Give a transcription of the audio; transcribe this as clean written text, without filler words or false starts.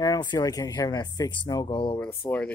I don't feel like having that fake snow go all over the floor.